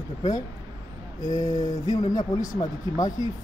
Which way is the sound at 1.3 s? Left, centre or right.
Centre.